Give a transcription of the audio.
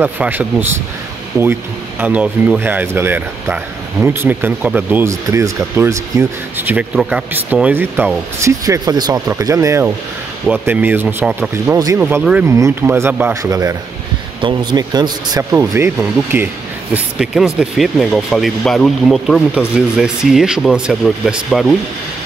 Na faixa dos 8 a 9 mil reais, galera, tá? Muitos mecânicos cobram 12, 13, 14, 15, se tiver que trocar pistões e tal. Se tiver que fazer só uma troca de anel, ou até mesmo só uma troca de bronzina, o valor é muito mais abaixo, galera. Então os mecânicos se aproveitam do quê? Desses pequenos defeitos, né? Igual eu falei do barulho do motor, muitas vezes é esse eixo balanceador que dá esse barulho.